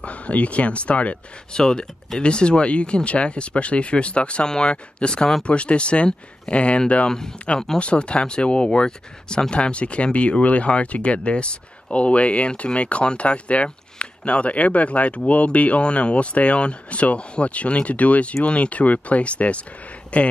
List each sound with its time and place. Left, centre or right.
0.0 s speech: left
1.5 s speech: centre